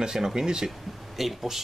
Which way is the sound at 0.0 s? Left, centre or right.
Right.